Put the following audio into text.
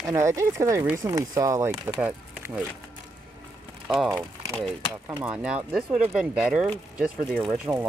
I know, I think it's because I recently saw, like, the fact... Wait. Oh, wait. Oh, come on. Now, this would have been better just for the original.